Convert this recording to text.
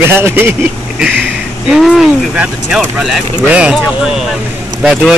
Valley. Yeah, you can grab the tail, bro. Yeah. But do.